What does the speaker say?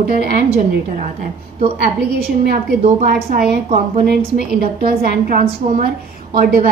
Motor and generator आता है। तो एप्लीकेशन में आपके दो पार्ट्स आए हैं, कंपोनेंट्स में inductors and transformer, और